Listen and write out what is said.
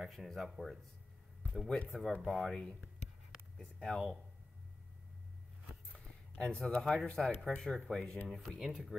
Direction is upwards. The width of our body is L. And so the hydrostatic pressure equation, if we integrate